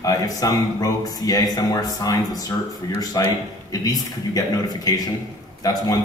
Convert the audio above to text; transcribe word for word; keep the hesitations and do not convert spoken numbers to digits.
Uh, if some rogue C A somewhere signs a cert for your site, at least could you get notification? That's one.